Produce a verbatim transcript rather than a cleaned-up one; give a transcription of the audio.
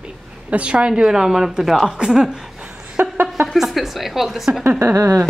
Let's try and do it on one of the dogs. This way, hold this one.